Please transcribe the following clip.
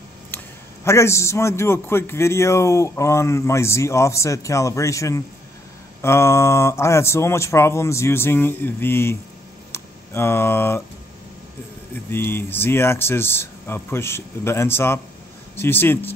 Hi guys, just want to do a quick video on my Z offset calibration. I had so much problems using the Z-axis push, the endstop. So you see it